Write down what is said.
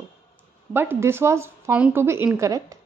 But this was found to be incorrect.